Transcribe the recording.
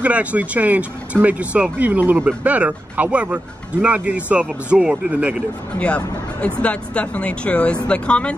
Could actually change to make yourself even a little bit better. However, do not get yourself absorbed in the negative. Yeah, that's definitely true. It's like comment.